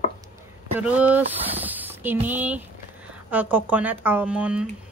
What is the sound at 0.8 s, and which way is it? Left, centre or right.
Speech, centre.